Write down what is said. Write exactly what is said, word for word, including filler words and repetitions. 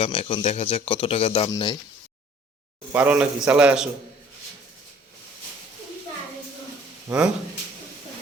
এখন দেখা যাক কত টাকা দাম নেয়। পারো নাকি? চালায় আসো। হ্যাঁ।